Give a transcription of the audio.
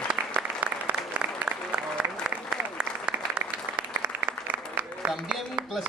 También.